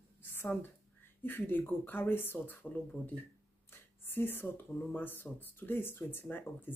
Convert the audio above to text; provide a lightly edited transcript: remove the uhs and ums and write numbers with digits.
Sand. If you dey go, carry salt follow body. Sea salt or normal salt. Today is 29 of December.